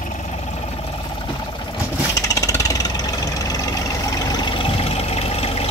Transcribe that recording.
(no speech)